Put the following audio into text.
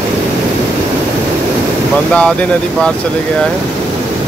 बंदा आधे नदी पार चले गया है।